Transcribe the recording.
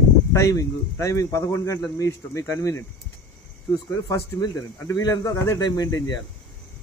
Timing 11 గంటలకు మీ ఇష్టం, మీ convenient చూసుకొని ఫస్ట్ మీల్ తినండి. అంటే వీలైనంత అదే టైం మెయింటైన్ చేయాలి.